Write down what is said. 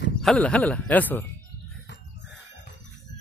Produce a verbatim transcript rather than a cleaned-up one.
Jálela, jálela, eso.